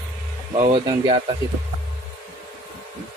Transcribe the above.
Baut yang di atas itu.